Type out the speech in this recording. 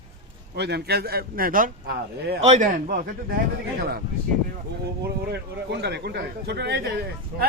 ওই দেন, নে ধর। ওই দেন বস, একটু দেখাই দিকে খেলা। কোনটা রে, কোনটা রে? ছোট এই যে।